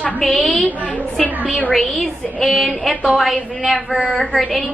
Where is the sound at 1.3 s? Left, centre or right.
Right.